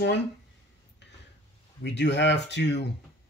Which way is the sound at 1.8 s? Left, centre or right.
Left.